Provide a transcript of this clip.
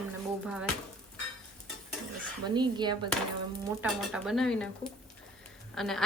અમને બહુ ભાવે. બસ, બની ગયા બધા. હવે મોટા મોટા બનાવી નાખું અને.